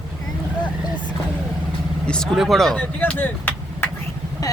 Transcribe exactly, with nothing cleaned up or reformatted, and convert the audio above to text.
স্কুলে পড়ো? ঠিক আছে।